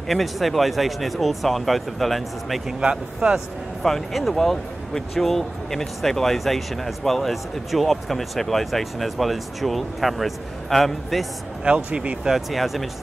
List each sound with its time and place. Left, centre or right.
0.1 s speech: centre
2.8 s speech: right
3.8 s speech: centre
11.6 s speech: right
12.3 s speech: centre